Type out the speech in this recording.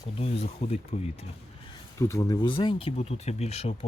Кудою заходить повітря. Тут вони вузенькі, бо тут я більше опору.